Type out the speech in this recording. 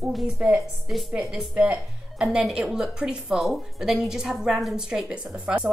All these bits, this bit, this bit, and then it will look pretty full, but then you just have random straight bits at the front. So